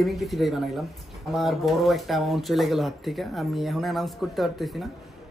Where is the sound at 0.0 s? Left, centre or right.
Centre.